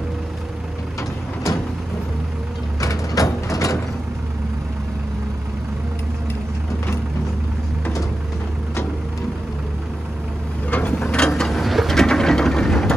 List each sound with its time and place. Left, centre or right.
2.8 s sliding door: left
10.7 s gears: left
11.0 s a sound: centre